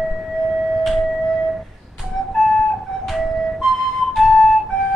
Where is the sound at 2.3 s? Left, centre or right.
Centre.